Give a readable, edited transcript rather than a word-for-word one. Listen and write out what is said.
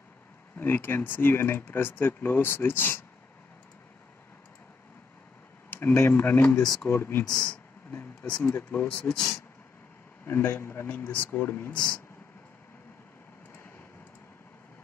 You can see when I press the close switch and I am running this code means, when I am pressing the close switch and I am running this code means.